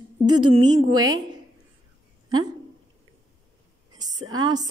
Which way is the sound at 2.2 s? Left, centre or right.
Centre.